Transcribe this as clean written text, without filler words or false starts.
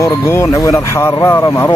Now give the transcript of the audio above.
بوركون، عوينه الحارة راه معروف.